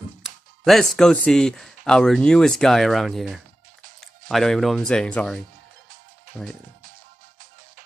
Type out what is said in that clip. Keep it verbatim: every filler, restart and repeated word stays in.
Let's go see our newest guy around here. I don't even know what I'm saying, sorry. Right.